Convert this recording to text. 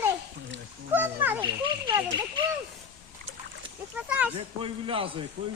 খুব মারে, খুব মারে, দেখবো দেখবো। যে কইগুলো আছে কই।